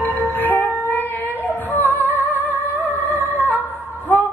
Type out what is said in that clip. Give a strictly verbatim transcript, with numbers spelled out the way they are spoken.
เห็นพ่อ